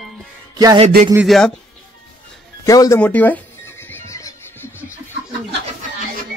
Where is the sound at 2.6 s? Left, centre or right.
Centre.